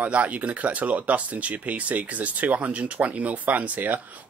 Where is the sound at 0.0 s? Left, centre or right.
Right.